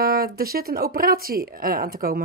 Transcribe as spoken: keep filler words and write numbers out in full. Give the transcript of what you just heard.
Uh, er zit een operatie uh, aan te komen.